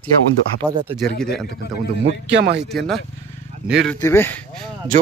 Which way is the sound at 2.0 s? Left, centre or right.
Right.